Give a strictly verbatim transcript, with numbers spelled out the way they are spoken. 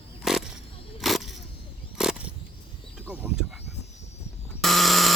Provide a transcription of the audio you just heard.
뜨거워, 엄청.